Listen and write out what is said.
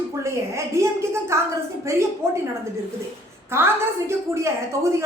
டிஎம்கேக்கும் காங்கிரஸுக்கும் பெரிய போட்டி நடந்துட்டு இருக்குது. காங்கிரஸ் நிற்கக்கூடிய தொகுதிகள்.